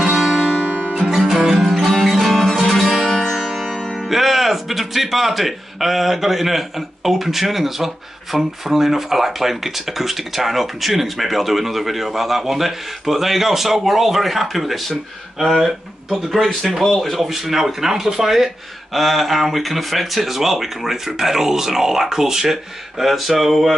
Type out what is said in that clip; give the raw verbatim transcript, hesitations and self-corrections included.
Yes, bit of Tea Party. Uh, got it in a, an open tuning as well. Fun, funnily enough, I like playing guitar, acoustic guitar in open tunings. Maybe I'll do another video about that one day. But there you go. So we're all very happy with this. And uh, but the greatest thing of all is obviously now we can amplify it uh, and we can affect it as well. We can run it through pedals and all that cool shit. Uh, so. Uh,